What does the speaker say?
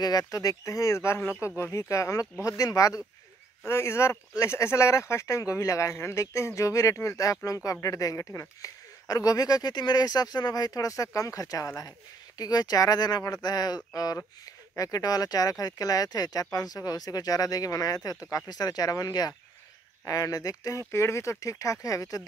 तो देखते हैं इस बार हम लोग को गोभी का, हम लोग बहुत दिन बाद मतलब इस बार ऐसा लग रहा है फर्स्ट टाइम गोभी लगाए हैं। देखते हैं जो भी रेट मिलता है आप लोगों को अपडेट देंगे, ठीक है ना। और गोभी का खेती मेरे हिसाब से ना भाई थोड़ा सा कम खर्चा वाला है, क्योंकि भाई चारा देना पड़ता है और पैकेट वाला चारा खरीद के लाए थे 400-500 का, उसी को चारा दे के बनाए थे तो काफ़ी सारा चारा बन गया। एंड देखते हैं पेड़ भी तो ठीक ठाक है अभी तो।